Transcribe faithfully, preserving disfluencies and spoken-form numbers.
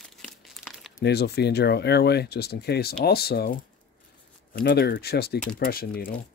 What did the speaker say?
Nasopharyngeal airway, just in case. Also, another chest decompression needle.